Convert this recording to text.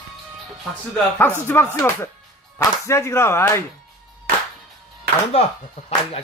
박수가 박수지, 박수, 박수. 박수 쳐야지, 그럼. 아이. 잘한다. 아니.